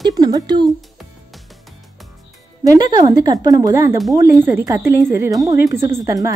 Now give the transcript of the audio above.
tip number 2, வெண்டைக்காய் வந்து cut பண்ணும்போது அந்த போர்ட்லேயும் சரி கத்திலையும் சரி ரொம்பவே பிசுபிசு தன்மை